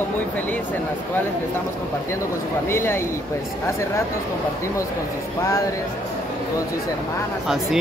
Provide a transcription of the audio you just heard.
Muy feliz en las cuales estamos compartiendo con su familia y pues hace ratos compartimos con sus padres, con sus hermanas. Así.